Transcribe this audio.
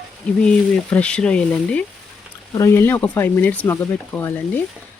ఇవి ఫ్రెష్ రొయ్యలండి. రొయ్యల్ని ఒక 5 మినిట్స్ మగ్గబెట్టుకోవాలండి.